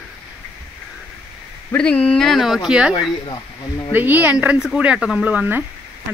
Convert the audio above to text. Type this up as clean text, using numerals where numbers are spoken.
ഇവിടുന്ന് ഇങ്ങനെ നോക്കിയാൽ ഈ എൻട്രൻസ് കൂടിയാട്ടോ നമ്മൾ വന്നേ.